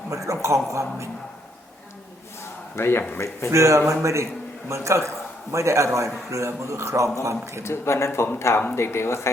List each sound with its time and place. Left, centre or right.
0.1 s a man's voice: right
2.7 s speech: left
3.5 s a man's voice: right
7.6 s speech: left